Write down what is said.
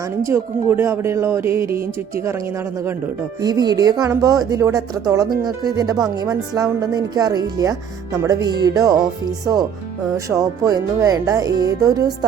ഞാനും ജോക്കും കൂടി അവിടെയുള്ള ഓരോ ഏരിയയും ചുറ്റി കറങ്ങി നടന്ന് കണ്ടു കേട്ടോ. ഈ വീഡിയോ കാണുമ്പോൾ ഇതിലൂടെ എത്രത്തോളം നിങ്ങൾക്ക് ഇതിന്റെ ഭംഗി മനസ്സിലാവുണ്ടെന്ന് എനിക്കറിയില്ല. നമ്മുടെ വീടോ ഓഫീസോ ഷോപ്പോ എന്ന് വേണ്ട, ഏതൊരു